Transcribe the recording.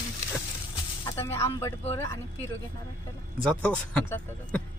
आता मी आंबट बोर आणि पिरू घेणार आहे त्याला. जातो. जाता जाता.